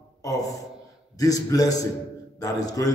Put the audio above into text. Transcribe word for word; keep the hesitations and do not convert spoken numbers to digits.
Of this blessing that is going.